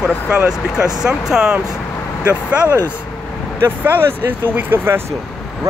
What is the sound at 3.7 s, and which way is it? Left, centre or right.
Speech, right.